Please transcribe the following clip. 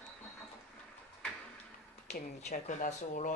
Che mi cerco da solo.